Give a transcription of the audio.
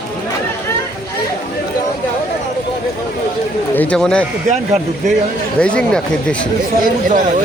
এইটা মানে বেজিং না দেশি?